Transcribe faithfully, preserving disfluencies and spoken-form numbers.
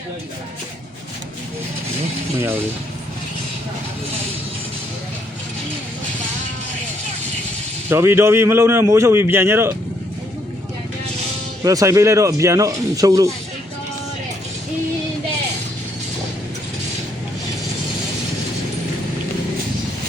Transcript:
မရဘူးလေတော်ပြီတော်ပြီမလုံးနဲ့မိုးချုပ်ပြီးပြန်ကြတော့ဘယ်ဆိုင်ပေးလိုက်တော့ပြန်တော့ချုပ်လို့ အင်းတဲ့။